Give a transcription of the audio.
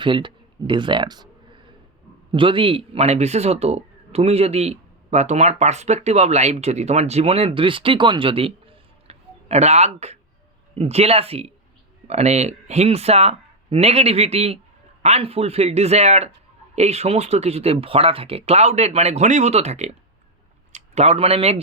Desires. যদি মানে বিশেষত তুমি যদি বা তোমার perspective of life যদি, তোমার জীবনের দৃষ্টিকোণ যদি রাগ, জেলাসি মানে হিংসা, negativity, unfulfilled desire, এই সমস্ত কিছুতে ভরা থাকে, ক্লাউডেড মানে ঘনীভূত থাকে, ক্লাউড মানে মেঘ।